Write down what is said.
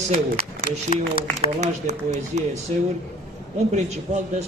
Eseuri, deși e un colaj de poezie eseuri, în principal despre.